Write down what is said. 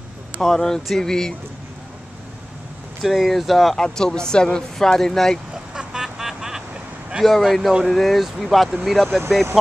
Hard on the TV. Today is October 7th, Friday night. You already know what it is. We about to meet up at Bay Park.